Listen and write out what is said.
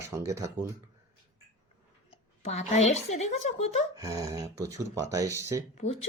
সঙ্গে থাকুন। পাতা এসছে দেখেছো কত? হ্যাঁ, প্রচুর পাতা এসছে। প্রচুর।